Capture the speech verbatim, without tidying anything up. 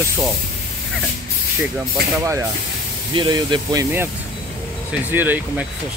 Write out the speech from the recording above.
Pessoal, chegamos para trabalhar. Viram aí o depoimento? Vocês viram aí como é que funciona?